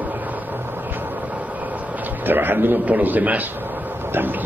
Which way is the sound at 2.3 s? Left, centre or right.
Right.